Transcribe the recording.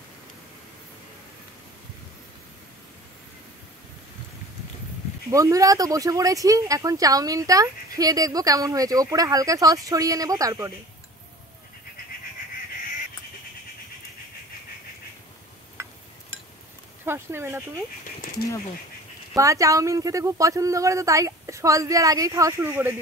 বন্ধুরা তো বসে পড়েছি, এখন চাউমিনটা খেয়ে দেখবো কেমন হয়েছে। ওপরে হালকা সস ছড়িয়ে নেব, তারপরে। সস নেবে না তুমি? নেবো। বা চাউমিন খেতে খুব পছন্দ করে, তো তাই সস দেওয়ার আগেই খাওয়া শুরু করে দিই।